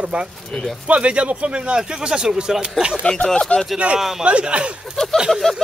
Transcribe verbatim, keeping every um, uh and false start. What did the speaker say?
Vediamo. Qua vediamo come una... Che cosa sono queste lampade? Penso la scuola.